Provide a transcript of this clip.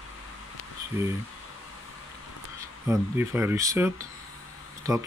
See, and if I reset, status.